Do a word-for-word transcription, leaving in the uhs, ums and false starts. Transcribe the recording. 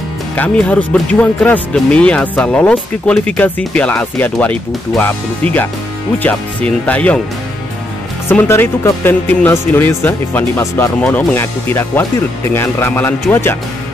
Kami harus berjuang keras demi asal lolos ke kualifikasi Piala Asia dua ribu dua puluh tiga, ucap Shin Tae-yong. Sementara itu, Kapten Timnas Indonesia Evan Dimas Darmono mengaku tidak khawatir dengan ramalan cuaca.